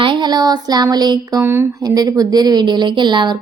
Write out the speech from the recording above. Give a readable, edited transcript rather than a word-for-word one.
Hi hello അസ്സലാമു അലൈക്കും. എന്റെ ഒരു പുതിയൊരു വീഡിയോയിലേക്ക് എല്ലാവർക്കും.